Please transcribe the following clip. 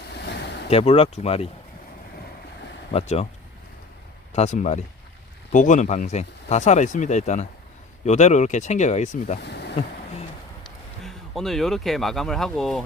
개볼락 2마리 맞죠? 5마리. 복어는 방생. 다 살아 있습니다. 일단은 요대로 이렇게 챙겨 가겠습니다. 오늘 요렇게 마감을 하고.